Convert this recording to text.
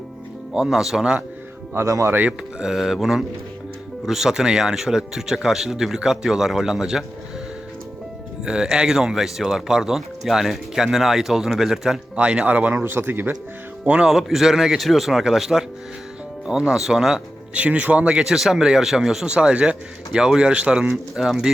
Ondan sonra adamı arayıp bunun ruhsatını, yani şöyle Türkçe karşılığı duplicaat diyorlar Hollandaca. Eigendomsbewijs diyorlar pardon. Yani kendine ait olduğunu belirten aynı arabanın ruhsatı gibi. Onu alıp üzerine geçiriyorsun arkadaşlar. Ondan sonra şimdi şu anda geçirsen bile yarışamıyorsun. Sadece yavru yarışlarından bir